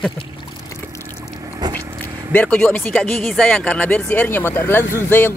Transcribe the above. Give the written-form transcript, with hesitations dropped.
Biar ko juga mi sikat gigi, sayang, karena bersih airnya, mata air langsung, sayang.